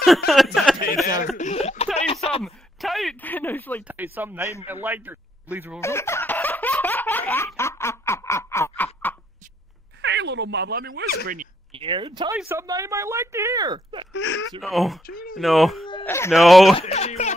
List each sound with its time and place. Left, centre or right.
0.6 s a sound: centre
1.0 s a sound: left
2.4 s a sound: centre
3.8 s speech: centre
5.8 s baby laughter: centre
10.0 s speech: right
11.7 s speech: centre
14.1 s speech: left
14.6 s speech: centre
15.0 s speech: left
15.3 s speech: centre
15.9 s a sound: centre
16.3 s speech: centre
16.7 s speech: left